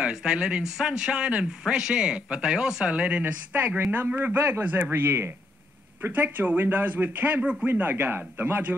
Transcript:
They let in sunshine and fresh air, but they also let in a staggering number of burglars every year. Protect your windows with Kambrook Window Guard, the modular